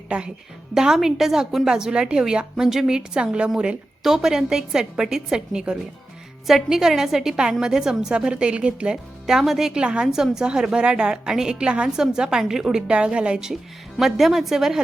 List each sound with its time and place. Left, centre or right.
0.1 s a woman's voice: right
0.7 s a woman's voice: centre
9.2 s a woman's voice: centre
14.0 s a woman's voice: centre